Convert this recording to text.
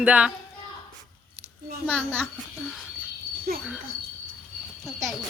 എന്താ? മാങ്ങ.